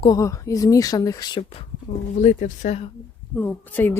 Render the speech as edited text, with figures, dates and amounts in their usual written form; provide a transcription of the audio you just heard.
Кого із мішаних, щоб влити все, ну, в цей.